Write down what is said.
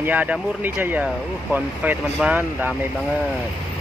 Ya, ada Murni Jaya. Konvoy teman-teman, ramai banget.